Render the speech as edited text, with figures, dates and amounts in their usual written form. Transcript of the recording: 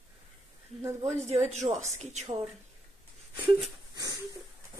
Надо будет сделать жесткий черный.